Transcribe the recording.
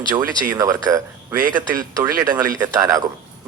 ജോലി ചെയ്യുന്നവർക്ക് വേഗത്തിൽ തൊഴിലിടങ്ങളിൽ എത്താനാകും.